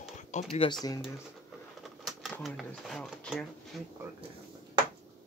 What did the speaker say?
Hope you guys seen this. Pouring this out gently. Okay.